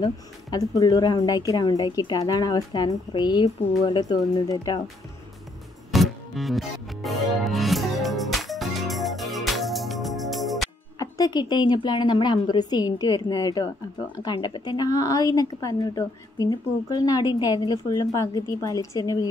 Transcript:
അത് ഫുള്ള് റൗണ്ടാക്കി റൗണ്ടാക്കിയിട്ട് അതാണ് അവസാനം കുറേ പൂ പോലെ തോന്നുന്നത് കേട്ടോ. അത്തൊക്കെ ഇട്ട് കഴിഞ്ഞപ്പോഴാണ് നമ്മുടെ അംബ്രോസ് എണീറ്റ് വരുന്നത് കേട്ടോ. അപ്പോൾ കണ്ടപ്പോൾ തന്നെ ഹായ് എന്നൊക്കെ പറഞ്ഞു കേട്ടോ. പിന്നെ പൂക്കളൊന്നും അവിടെ ഉണ്ടായിരുന്നില്ല, ഫുള്ളും പകുതി വലിച്ചെറിഞ്ഞ്.